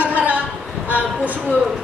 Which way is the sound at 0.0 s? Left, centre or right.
Right.